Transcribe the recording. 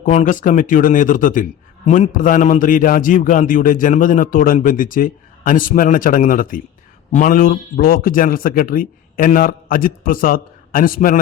കോൺഗ്രസ് കമ്മിറ്റിയുടെ നേതൃത്വത്തിൽ മുൻ പ്രധാനമന്ത്രി രാജീവ് ഗാന്ധിയുടെ ജന്മദിനത്തോടനുബന്ധിച്ച് അനുസ്മരണ ചടങ്ങ് നടത്തി. Manalur block general secretary NR Ajith Prasad അനുസ്മരണ.